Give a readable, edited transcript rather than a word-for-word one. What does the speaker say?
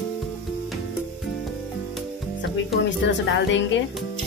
सभी को हम इस तरह से डाल देंगे।